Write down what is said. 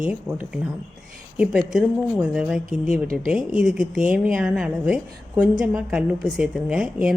போட்டுக்கலாம். இப்போ திரும்பவும் ஒரு தடவை கிண்டி விட்டுட்டு இதுக்கு தேவையான அளவு கொஞ்சமாக கல்லுப்பு சேர்த்துருங்க. ஏன்னா